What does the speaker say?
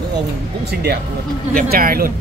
Ông cũng xinh đẹp luôn, đẹp trai luôn.